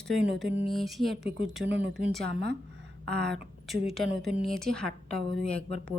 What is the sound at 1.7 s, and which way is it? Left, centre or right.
Speech, right.